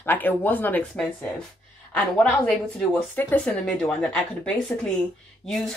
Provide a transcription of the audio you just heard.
Like, it was not expensive. And what I was able to do was stick this in the middle, and then I could basically use